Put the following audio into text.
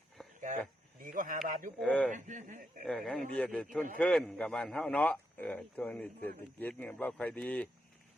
ก็ดีก็5 บาทอยู่ปู่ เออ ครั้งเดียวได้ทุนคืนกับบ้านเฮาเนาะ เออ ช่วงนี้เศรษฐกิจเนี่ยบ่ค่อยดี